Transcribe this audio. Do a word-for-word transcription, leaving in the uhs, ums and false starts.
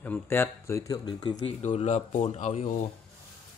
Em test giới thiệu đến quý vị đôi loa Pol Audio.